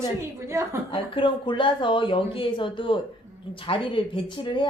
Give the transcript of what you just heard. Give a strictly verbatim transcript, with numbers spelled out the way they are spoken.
층이군요. 아, 그럼 골라서 여기에서도 좀 자리를 배치를 해야.